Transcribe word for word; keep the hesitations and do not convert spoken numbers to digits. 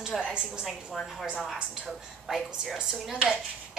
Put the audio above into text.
Asymptote x equals negative one, horizontal asymptote y equals zero. So we know that